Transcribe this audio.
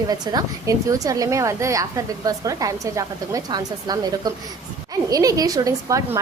வச்சு தான் இன் ஃபியூச்சர்லையுமே வந்து ஆஃப்டர் பிக் பாஸ் கூட டைம் சேஞ்ச் ஆகிறதுக்குமே சான்சஸ்லாம் இருக்கும். அண்ட் இன்னைக்கு ஷூட்டிங் ஸ்பாட்.